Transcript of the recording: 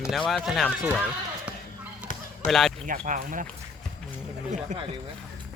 นะว่าสนามสวย เวลา อยากพาไหมล่ะ ขายเร็วไหม?